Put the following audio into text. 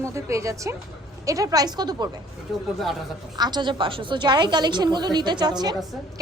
মধ্যে পেয়ে যাচ্ছেন। এটার প্রাইস কত পড়বে? এটাও পড়বে 8500। 8500। সো যারা এই কালেকশনগুলো নিতে চাচ্ছেন,